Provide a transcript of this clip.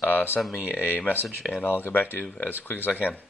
send me a message and I'll get back to you as quick as I can.